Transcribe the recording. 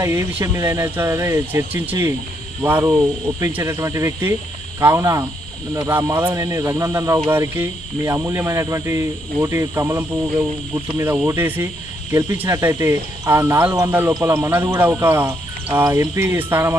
ఏ విషయం మీద అయినా సరే చర్చించి వారు ఒప్పించేటటువంటి వ్యక్తి. కావున మాధవనేని రఘునందన్ రావు గారికి మీ అమూల్యమైనటువంటి ఓటు కమలం పువ్వు గుర్తు మీద ఓటేసి గెలిపించినట్టయితే ఆ 400 లోపల మనది కూడా ఒక ఎంపీ స్థానం.